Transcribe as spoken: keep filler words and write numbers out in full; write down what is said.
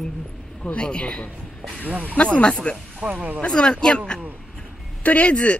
はい。まっすぐまっすぐ。まっすぐまっすぐ。いや、とりあえず。